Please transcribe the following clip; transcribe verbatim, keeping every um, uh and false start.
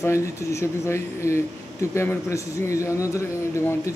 Find it Shopify uh, to payment processing is another advantage.